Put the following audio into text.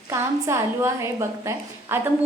काम चालू आहे, बघताय आता.